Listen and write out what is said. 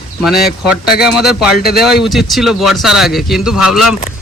মানে খড়টাকে আমাদের পাল্টে দেওয়াই উচিত ছিল বর্ষার আগে, কিন্তু ভাবলাম।